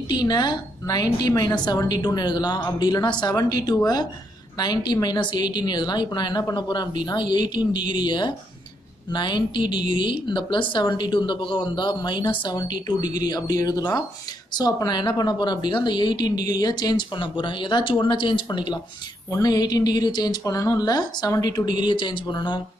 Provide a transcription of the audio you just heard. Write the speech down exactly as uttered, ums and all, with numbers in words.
எயிட்டீனை ninety minus seventy டூன்னு எழுதலாம். அப்படி இல்லைனா செவன்ட்டி டூவை ninety minus eighteen எழுதலாம். இப்போ நான் என்ன பண்ண போகிறேன் அப்படின்னா எயிட்டீன் டிகிரியை நைன்ட்டி டிகிரி, இந்த plus seventy two இந்த பக்கம் வந்தால் minus seventy two degree அப்படி எழுதலாம். ஸோ அப்போ நான் என்ன பண்ண போகிறேன் அப்படின்னா அந்த எயிட்டீன் டிகிரியை சேஞ்ச் பண்ண போகிறேன். ஏதாச்சும் ஒன்றை சேஞ்ச் பண்ணிக்கலாம். ஒன்று எயிட்டீன் டிகிரியை சேஞ்ச் பண்ணணும், இல்லை செவன்ட்டி டூ டிகிரியை சேஞ்ச் பண்ணணும்.